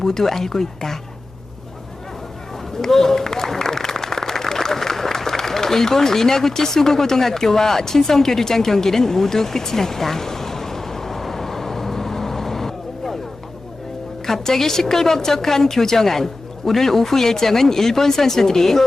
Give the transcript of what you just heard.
모두 알고 있다. 일본 리나구치 수구고등학교와 친선교류전 경기는 모두 끝이 났다. 갑자기 시끌벅적한 교정안. 오늘 오후 일정은 일본 선수들이